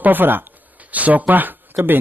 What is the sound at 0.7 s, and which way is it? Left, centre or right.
Speech, right.